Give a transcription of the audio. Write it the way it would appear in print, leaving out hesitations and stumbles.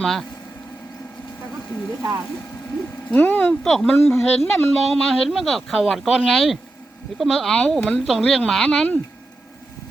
มา แต่ก็ขี่ได้ทาง ก็มันเห็นนะมันมองมาเห็นมันก็เข้าวัดก่อนไงเดี๋ยวก็มาเอา มันต้องเลี้ยงหมามัน